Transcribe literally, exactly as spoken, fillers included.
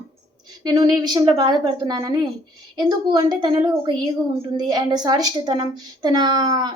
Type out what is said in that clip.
నేను నీ విషయంలో బాధపడుతున్నానని. ఎందుకు అంటే తనలో ఒక ఈగో ఉంటుంది అండ్ సారిష్టతనం తన.